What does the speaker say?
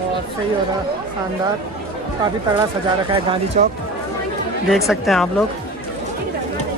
और सही हो रहा, शानदार, काफ़ी तगड़ा सजा रखा है गांधी चौक, देख सकते हैं आप लोग।